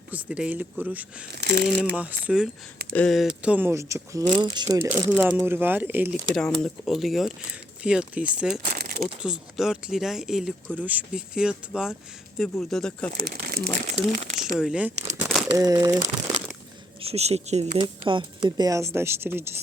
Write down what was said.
9 lira 50 kuruş. Ve yeni mahsul tomurcuklu şöyle ıhlamur var, 50 gramlık oluyor. Fiyatı ise 34 lira 50 kuruş bir fiyatı var. Ve burada da kafe matın şöyle şu şekilde kahve beyazlaştırıcısı.